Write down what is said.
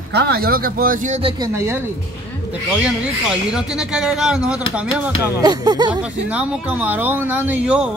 Cama, yo lo que puedo decir es de que Nayeli te quedó bien rico. Allí nos tiene que agregar a nosotros también, va, cama. La cocinamos camarón, Nano y yo.